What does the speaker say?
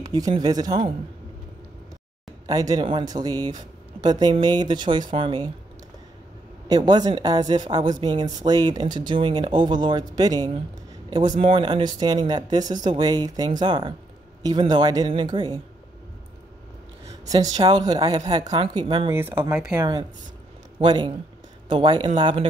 You can visit home. I didn't want to leave, but they made the choice for me. It wasn't as if I was being enslaved into doing an overlord's bidding. It was more an understanding that this is the way things are, even though I didn't agree. Since childhood, I have had concrete memories of my parents' wedding, the white and lavender.